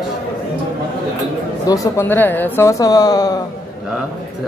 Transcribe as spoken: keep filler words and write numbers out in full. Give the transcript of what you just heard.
दो सौ पंद्रह है, सवा सवा। हाँ।